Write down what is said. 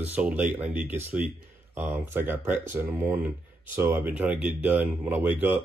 It's so late and I need to get sleep because I got practice in the morning. So I've been trying to get it done when I wake up.